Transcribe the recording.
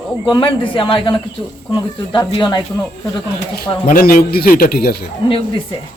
Government দিছে, আমার এখানে কিছু কোনো কিছু দাবিও নাই, কোনো কিছু মানে নিয়োগ দিছে, এটা ঠিক আছে। নিয়োগ দিছে।